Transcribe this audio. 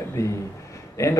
The end.